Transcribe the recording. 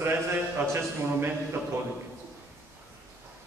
Păstreze acest monument catolic.